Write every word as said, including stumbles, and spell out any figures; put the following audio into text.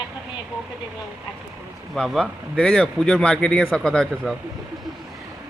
একটা মেয়ে বউকে দেখলাম আজকে করেছে। বাবা, দেখে যাও, পুজোর মার্কেটিংয়ের সব কথা হচ্ছে সব।